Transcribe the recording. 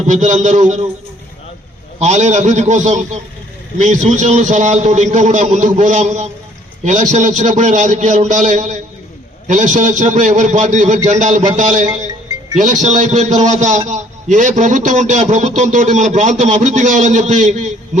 పెద్దలందరూ ఆలేరు అభివృద్ధి కోసం మీ సూచనలు సలహాలతో ఇంకా కూడా ముందుకు పోదాం. ఎలక్షన్లు వచ్చినప్పుడే రాజకీయాలు ఉండాలి. ఎలక్షన్లు వచ్చినప్పుడే ఎవరి పార్టీ ఎవరి జెండాలు పట్టాలి. ఎలక్షన్లు అయిపోయిన తర్వాత ఏ ప్రభుత్వం ఉంటే ఆ ప్రభుత్వంతో మన ప్రాంతం అభివృద్ధి కావాలని చెప్పి.